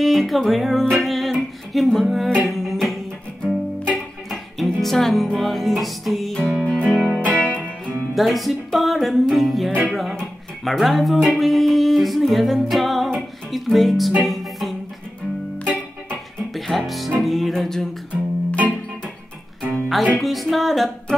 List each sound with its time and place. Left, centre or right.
0.0 s music: centre
6.6 s music: centre
8.1 s music: centre
10.1 s speech: centre
13.5 s music: centre
15.7 s music: centre
16.5 s music: centre
19.6 s music: centre